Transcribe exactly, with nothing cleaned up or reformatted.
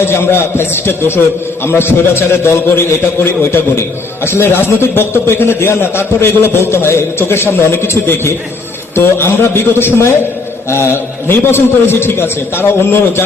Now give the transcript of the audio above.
যে আমরা ফ্যাসিস্টের দোসর, আমরা স্বৈরাচারের দল করি, এটা করি, ওইটা করি। আসলে রাজনৈতিক বক্তব্য এখানে দেওয়া না, তারপরে এগুলো বলতে হয়, চোখের সামনে অনেক কিছু দেখি। তো আমরা বিগত সময়ে আহ, নির্বাচন করেছি, ঠিক আছে, তারা অন্য।